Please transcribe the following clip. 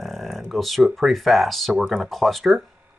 And goes through it pretty fast. So we're going to cluster.